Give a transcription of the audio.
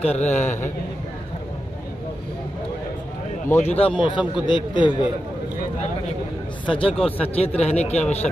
कर रहे हैं। मौजूदा मौसम को देखते हुए सजग और सचेत रहने की आवश्यकता।